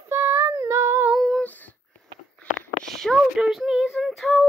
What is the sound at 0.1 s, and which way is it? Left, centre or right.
Child singing, right.